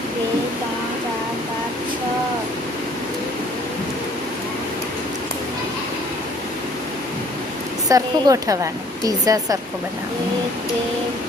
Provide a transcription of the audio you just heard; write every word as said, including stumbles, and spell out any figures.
બે, ત્રણ, ચાર, પાંચ, છ. સરખું ગોઠવવાનું, પીઝા સરખું બનાવવાનું. એક, બે.